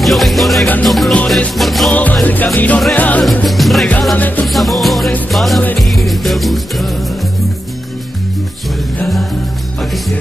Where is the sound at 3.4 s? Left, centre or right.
Centre.